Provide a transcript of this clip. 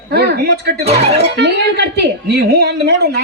ಗುಮ್ಮಚ್ ಕಟ್ಟಿದ. ನೀ ಏನ್ ಕಟ್ತಿ? ನೀ ಹ್ಞೂ ಅಂದ್ ನೋಡು.